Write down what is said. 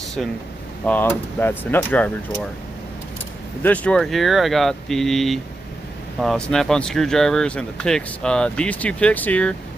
And that's the nut driver drawer. This drawer here, I got the snap-on screwdrivers and the picks. These two picks here,